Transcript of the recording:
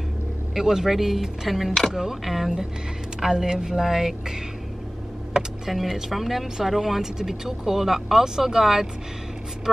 It was ready 10 minutes ago and I live like 10 minutes from them, so I don't want it to be too cold. I also got